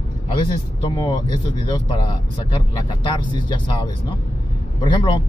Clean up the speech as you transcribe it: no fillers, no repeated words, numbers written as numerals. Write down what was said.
A veces tomo estos videos para sacar la catarsis, ya sabes, ¿no? Por ejemplo,